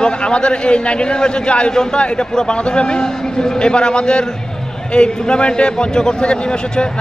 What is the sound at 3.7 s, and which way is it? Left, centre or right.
A man's voice, left.